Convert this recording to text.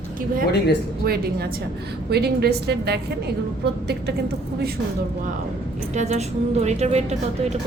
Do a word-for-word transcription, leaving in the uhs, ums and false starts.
কি ভাইয়া? Wedding bracelet. Wedding, আচ্ছা, ওয়েডিং ব্রেসলেট দেখেন, এগুলো প্রত্যেকটা কিন্তু খুবই সুন্দর। ওয়াও, এটা যা সুন্দর। এটার ওয়েটটা কত? এটা?